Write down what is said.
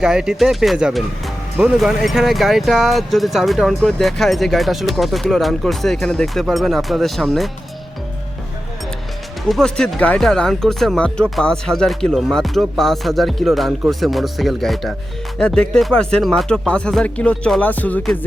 গাড়িটিতে পেয়ে যাবেন। বন্ধুগণ, এখানে গাড়িটা যদি চাবিটা অন করে দেখায় যে গাড়িটা আসলে কত কিলো রান করছে, এখানে দেখতে পারবেন আপনাদের সামনে উপস্থিত গাড়িটা রান করছে মাত্র 5000 কিলো, মাত্র 5000 কিলো রান করছে মোটরসাইকেল গাড়িটা। দেখতে পারছেন মাত্র 5000 কিলো চলা সুজুকি।